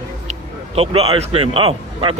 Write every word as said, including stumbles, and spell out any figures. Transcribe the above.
Coconut ice cream. Oh, I